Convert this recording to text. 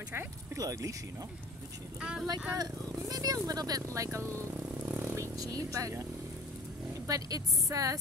Try it? A bit like lychee, no? Lychee. Maybe a little bit like a lychee, but it's